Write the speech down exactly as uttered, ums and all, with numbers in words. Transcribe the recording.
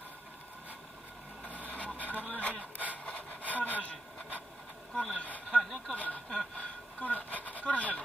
От Кърлежи, кърлежи, кърлежи, а, не кърлежи, кър, кържели.